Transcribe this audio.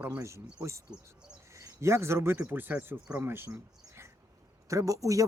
Промежині. Ось тут. Як зробити пульсацію в промежині? Треба уявити.